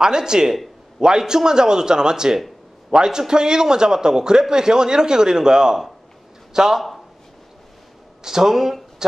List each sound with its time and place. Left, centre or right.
0.0 s a man's voice: right
8.2 s speech: centre